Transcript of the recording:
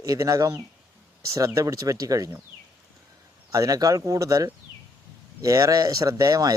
ഇതിനകം ശ്രദ്ധ പിടിച്ചു പറ്റി കഴിഞ്ഞു. അതിനേക്കാൾ കൂടുതൽ ഏറെ ശ്രദ്ധേയമായ.